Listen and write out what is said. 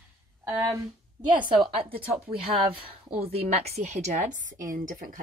Yeah, so at the top we have all the maxi hijabs in different